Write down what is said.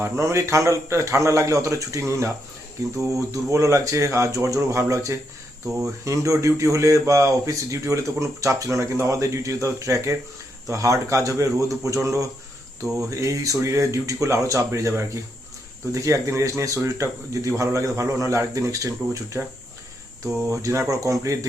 আর normally ঠান্ডা ঠান্ডা লাগলে অতটা ছুটি নিই না, কিন্তু দুর্বলও লাগছে আর জ্বর জ্বরও ভাব লাগছে। তো ইনডোর ডিউটি হলে বা অফিস ডিউটি হলে তো কোনো চাপ ছিল না, কিন্তু আমাদের ডিউটি তো ট্র্যাকে, তো হার্ড কাজ হবে, রোদ প্রচণ্ড, তো এই শরীরে ডিউটি করলে আরও চাপ বেড়ে যাবে আর কি। তো দেখি একদিন রেস্ট নিয়ে শরীরটা যদি ভালো লাগে তো ভালো, নাহলে আরেকদিন এক্সটেন্ড করবো ছুটিটা। তো ডিনার করা কমপ্লিট।